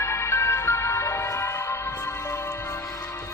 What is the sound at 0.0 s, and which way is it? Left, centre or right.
Music, left.